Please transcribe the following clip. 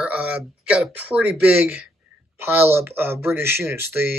Got a pretty big pileup of British units. The